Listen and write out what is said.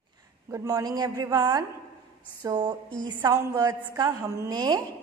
Good morning everyone. So E sound words का हमने